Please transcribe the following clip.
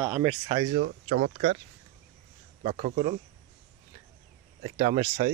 আমের সাইজও চমৎকার, লক্ষ্য করুন একটা আমের সাইজ।